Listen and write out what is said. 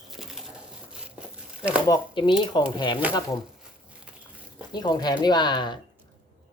แล้วเขาบอกจะมีของแถมนะครับผม นี่ของแถมนี่ว่า